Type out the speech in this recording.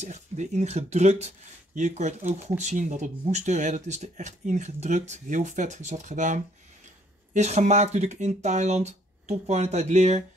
Echt erin gedrukt. Hier kan je het ook goed zien dat het booster, hè, dat is er echt ingedrukt. Heel vet is dat gedaan. Is gemaakt natuurlijk in Thailand. Topkwaliteit leer.